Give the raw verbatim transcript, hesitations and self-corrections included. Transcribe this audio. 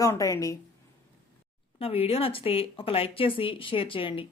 ఉంటాయండి. నా వీడియో నచ్చితే ఒక లైక్ చేసి షేర్ చేయండి.